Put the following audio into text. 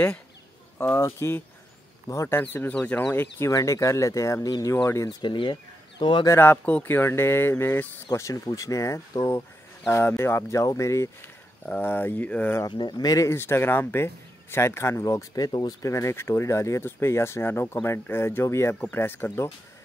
कि बहुत टाइम से मैं सोच रहा हूँ एक Q&A कर लेते हैं अपनी न्यू ऑडियंस के लिए। तो अगर आपको Q&A में क्वेश्चन पूछने हैं तो आप जाओ अपने मेरे इंस्टाग्राम पे शाहिद खान व्लॉग्स पे, तो उस पर मैंने एक स्टोरी डाली है, तो उस पर यस या नो कमेंट जो भी है आपको प्रेस कर दो।